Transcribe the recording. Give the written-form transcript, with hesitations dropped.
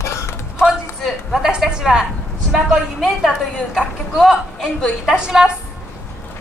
本日私たちは「島恋夢歌」という楽曲を演舞いたします。